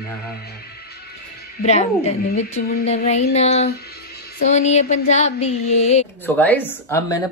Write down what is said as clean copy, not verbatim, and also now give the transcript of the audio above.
Brampton विच मुंडा रहना, सोनिए पंजाबी ये। So guys अब मैंने।